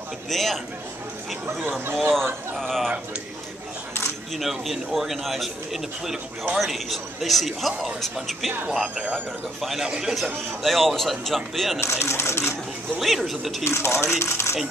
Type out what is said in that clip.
But then people who are more, in organized, in the political parties, they see, oh, there's a bunch of people out there. I better go find out what they're doing. So they all of a sudden jump in and they want to be the leaders of the Tea Party and